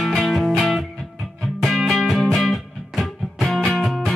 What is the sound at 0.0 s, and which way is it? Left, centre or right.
Music, centre.